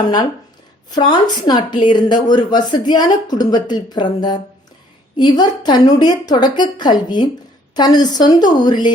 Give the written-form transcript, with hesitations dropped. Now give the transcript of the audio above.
நாள் பிரான்ஸ் நாட்டில் இருந்த ஒரு வசதியான குடும்பத்தில் பிறந்தார். இவர் தன்னுடைய தொடக்க கல்வியை தனது சொந்த ஊரிலே.